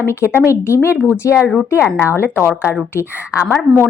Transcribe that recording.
আমি খেতাম এই ডিমের ভুজিয়া আর রুটি, আর না হলে তরকা রুটি। আমার মনে।